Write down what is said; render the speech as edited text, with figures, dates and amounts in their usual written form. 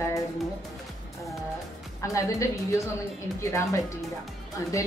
ആയിരുന്നു. അങ്ങ് അതിന്റെ വീഡിയോസൊന്നും എനിക്കിടാൻ പറ്റിയില്ല.